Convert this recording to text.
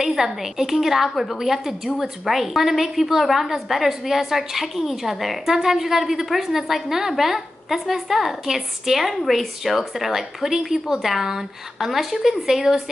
Say something. It can get awkward, but we have to do what's right. We want to make people around us better, so we got to start checking each other. Sometimes you got to be the person that's like, nah, bruh, that's messed up. Can't stand race jokes that are like putting people down. Unless you can say those